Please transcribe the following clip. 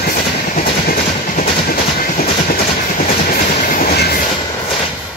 (no speech)